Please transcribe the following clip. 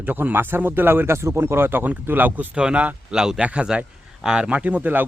যখন মাছার মধ্যে লাউয়ের গাছ রোপণ করা হয় তখন কিন্তু লাউ খুঁজতে হয় না, লাউ দেখা যায়। আর মাটির মধ্যে লাউ।